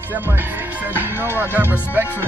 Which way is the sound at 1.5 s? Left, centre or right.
Right.